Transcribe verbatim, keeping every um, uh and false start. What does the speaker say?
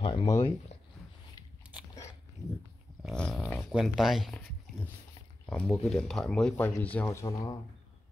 Thoại mới, à, quen tay, à, mua cái điện thoại mới quay video cho nó.